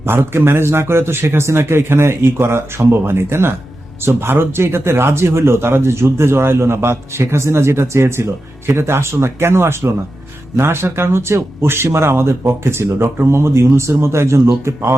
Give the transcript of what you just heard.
ভারতকে ম্যানেজ না করে তো শেখ হাসিনাকে এখানে করা সম্ভব হয়নি, তাই না? সো ভারত যে এটাতে রাজি হইলো, তারা যে যুদ্ধে জড়াইলো না বা শেখ হাসিনা যেটা চেয়েছিল সেটাতে আসলো না, কেন আসলো না? না আসার কারণ হচ্ছে পশ্চিমারা আমাদের পক্ষে ছিল। ডক্টর মোহাম্মদ ইউনূসের মতো একজন লোককে পাওয়া।